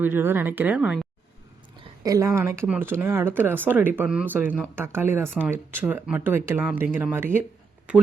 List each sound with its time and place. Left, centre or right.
0.0 s speech: centre
2.0 s speech: centre